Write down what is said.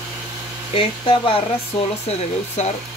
Esta barra solo se debe usar